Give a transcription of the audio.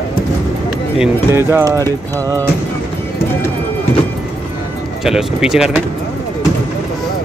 इंतज़ार था। चलो इसको पीछे कर दें।